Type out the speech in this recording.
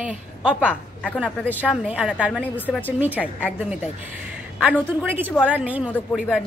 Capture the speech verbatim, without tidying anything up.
অপা এখন আপনাদের সামনে, আর তার মানে বুঝতে পারছেন মিঠাই, একদমই তাই। আর নতুন করে কিছু বলার নেই মোদক পরিবার।